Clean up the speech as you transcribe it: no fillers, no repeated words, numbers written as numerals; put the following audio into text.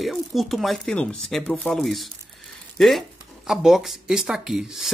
Eu curto mais que tem número, sempre eu falo isso. E a box está aqui.